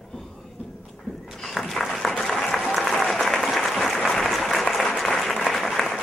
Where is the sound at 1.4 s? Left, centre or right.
Centre.